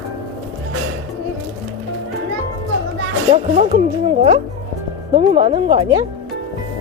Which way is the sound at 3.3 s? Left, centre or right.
Right.